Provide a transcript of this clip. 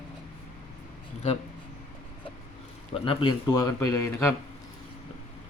นะครับ ก็นับเรียงตัวกันไปเลยนะครับ